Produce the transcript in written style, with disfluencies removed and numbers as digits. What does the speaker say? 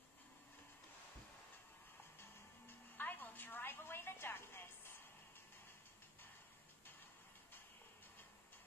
I will drive away the darkness.